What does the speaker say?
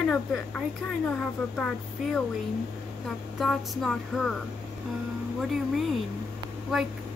I kind of have a bad feeling that that's not her. What do you mean? Like,